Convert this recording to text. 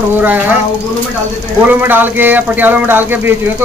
हो रहा है। हाँ, वो गोलों में डाल देते हैं, गोलों में डाल के या पटियालों में डाल के बेच रहे हैं। तो।